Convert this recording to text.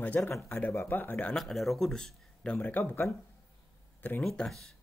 Mengajarkan ada Bapa, ada Anak, ada Roh Kudus. Dan mereka bukan Trinitas.